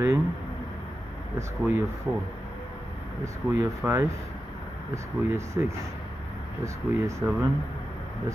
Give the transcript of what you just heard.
3, est-ce que ye 4, est-ce que ye 5, est-ce que ye 6, est-ce que ye 7.